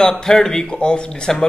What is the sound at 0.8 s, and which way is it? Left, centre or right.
Speech, left.